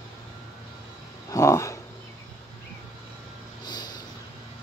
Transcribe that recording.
Huh.